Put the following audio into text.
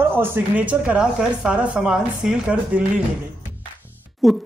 और सिग्नेचर कराकर सारा सामान सील कर दिल्ली ले गई।